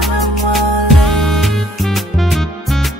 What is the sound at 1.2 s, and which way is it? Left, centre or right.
Music, centre.